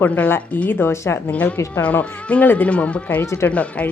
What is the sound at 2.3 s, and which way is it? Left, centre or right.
Speech, left.